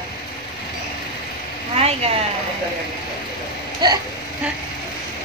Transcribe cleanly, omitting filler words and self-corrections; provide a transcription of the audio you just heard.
Hi guys!